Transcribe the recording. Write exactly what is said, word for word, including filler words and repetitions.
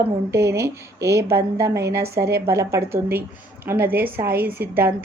ఉంటేనే ఏ బంధమైనా సరే బలపడుతుంది అన్నదే సాయి సిద్ధాంతం.